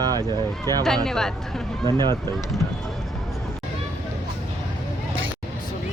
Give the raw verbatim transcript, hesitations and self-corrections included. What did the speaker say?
है, क्या बात है. धन्यवाद. धन्यवाद ताई.